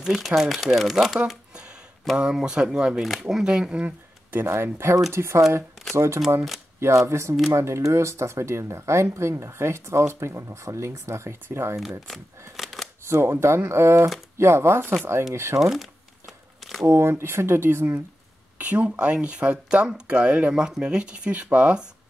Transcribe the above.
Sich keine schwere Sache. Man muss halt nur ein wenig umdenken. Den einen Parity-Fall sollte man ja wissen, wie man den löst, dass wir den da reinbringen, nach rechts rausbringen und noch von links nach rechts wieder einsetzen. So, und dann, ja, war es das eigentlich schon. Und ich finde diesen Cube eigentlich verdammt geil. Der macht mir richtig viel Spaß.